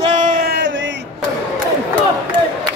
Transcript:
Early.